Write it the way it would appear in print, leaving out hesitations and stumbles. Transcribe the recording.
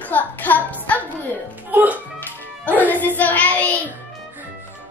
Cups of glue. Oh, this is so heavy.